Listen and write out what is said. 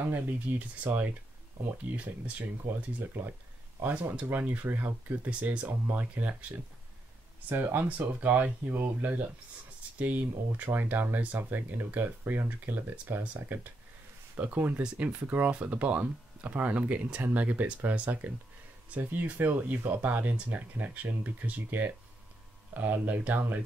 I'm going to leave you to decide on what you think the stream qualities look like. I just want to run you through how good this is on my connection. So I'm the sort of guy who will load up Steam or try and download something and it'll go at 300 kilobits per second. But according to this infograph at the bottom, apparently I'm getting 10 megabits per second. So if you feel that you've got a bad internet connection because you get low download